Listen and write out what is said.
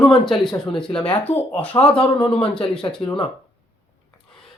হনুমান চালিসা শুনেছিলাম, এত অসাধারণ হনুমান চালিসা ছিল না।